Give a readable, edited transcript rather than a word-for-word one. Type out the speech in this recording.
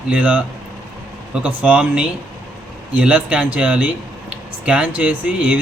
లేదా ఒక ఫామ్ని ఎలా స్కాన్ చేయాలి, స్కాన్ చేసి ఏ